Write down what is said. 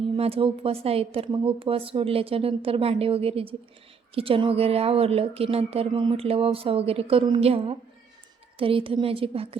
माझा उपवास आहे, तर मग उपवास सोडल्याच्या नंतर भांडे वगैरे जे किचन वगैरे आवरलं की नंतर मग म्हटलं ववसा वगैरे करून घ्यावा. तर इथं माझी भाकरी.